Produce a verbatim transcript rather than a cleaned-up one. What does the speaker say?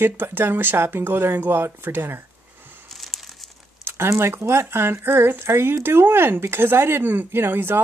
Get done with shopping, go there and go out for dinner. I'm like, what on earth are you doing? Because I didn't, you know, he's all